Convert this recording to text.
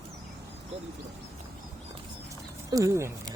เออ